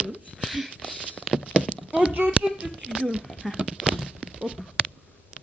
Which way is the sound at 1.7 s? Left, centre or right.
Right.